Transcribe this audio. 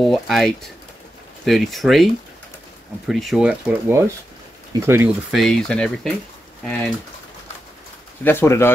4833. I'm pretty sure that's what it was, including all the fees and everything. And so that's what it